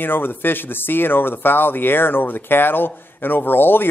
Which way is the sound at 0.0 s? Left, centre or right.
Left.